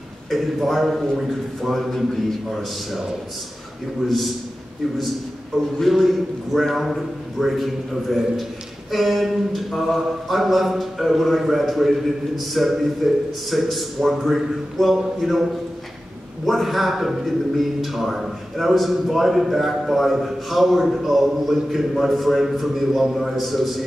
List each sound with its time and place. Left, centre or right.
0.3 s speech: centre
5.8 s speech: centre